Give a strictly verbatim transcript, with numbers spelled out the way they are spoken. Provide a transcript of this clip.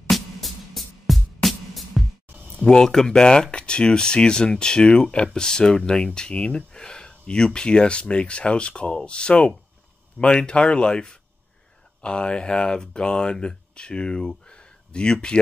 Welcome back to Season two, Episode nineteen, U P S Makes House Calls. So, my entire life, I have gone to the U P